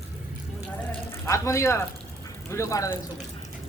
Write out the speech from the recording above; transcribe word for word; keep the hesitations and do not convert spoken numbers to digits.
आतमध्ये ये जरा, व्हिडिओ काढा सोबत.